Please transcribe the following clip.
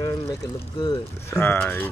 Make it look good. All right.